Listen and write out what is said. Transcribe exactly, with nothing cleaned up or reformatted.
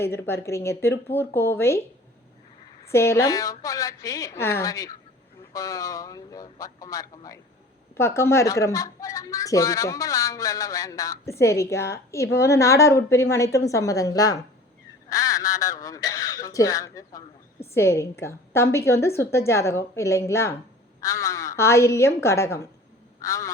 எதிர்பார்க்குறீங்க? திருப்பூர், கோவை, சேலம், பொள்ளாச்சி இந்த மாதிரி கொஞ்சம் பக்கமா இருக்க மாதிரி. பக்கமாக இருக்கிற. சரிக்கா. ரொம்ப லாங்ல எல்லாம் வேண்டாம். சரிக்கா. இப்போ வந்து நாடார் உட்பிரிவு அனைத்தும் சம்மதங்களா? ஆ, நாடார். சரி. அது சம்மதம். சரிங்கக்கா. தம்பிக்கு வந்து சுத்த ஜாதகம் இல்லைங்களா? ஆமாங்க. ஆயில்யம், கடகம். ஆமாங்க.